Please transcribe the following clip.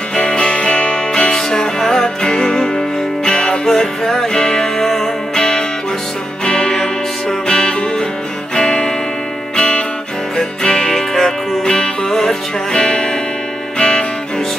Di saat ku tak berdaya, kuasa-Mu yang sempurna. Ketika ku percaya.